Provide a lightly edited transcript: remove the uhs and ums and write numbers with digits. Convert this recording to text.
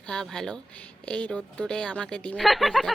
খাওয়া ভালো। এই রোদ্দুরে আমাকে ডিমের পোচ।